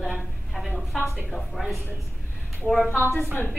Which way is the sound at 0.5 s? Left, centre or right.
Centre.